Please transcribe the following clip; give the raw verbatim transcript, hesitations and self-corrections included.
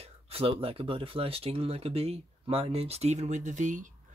Float like a butterfly, sting like a bee. My name's Steven with the V.